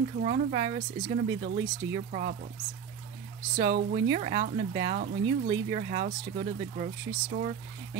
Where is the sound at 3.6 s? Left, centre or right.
Right.